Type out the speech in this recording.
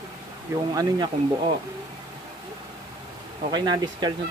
Yung ano niya kung buo. Okay na, discharge na.